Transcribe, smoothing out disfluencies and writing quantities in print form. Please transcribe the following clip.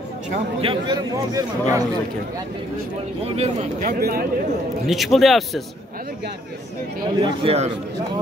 Gap berib, mol berma. Og'amizniki. Mol berma, gap berib. Nechi pul deyapsiz? 2,5.